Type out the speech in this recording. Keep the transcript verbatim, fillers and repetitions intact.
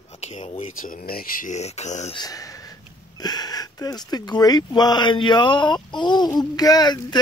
I can't wait till next year, cause that's the grapevine, y'all. Oh, God.